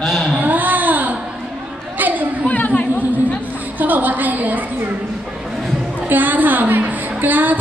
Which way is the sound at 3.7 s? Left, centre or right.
Right.